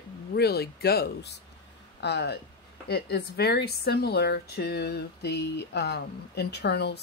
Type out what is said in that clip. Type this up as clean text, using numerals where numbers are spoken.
Really goes. It is very similar to the internals.